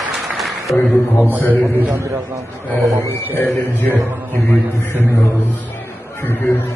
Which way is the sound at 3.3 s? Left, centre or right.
Left.